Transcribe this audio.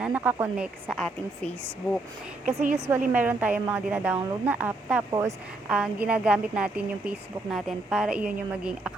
Na nakakonect sa ating Facebook. Kasi usually meron tayong mga dina-download na app, tapos ginagamit natin yung Facebook natin para iyon yung maging